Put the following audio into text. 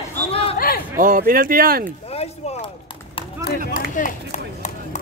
Oh, penalty yan. Nice one.